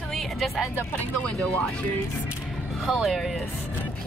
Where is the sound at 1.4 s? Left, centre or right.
Left.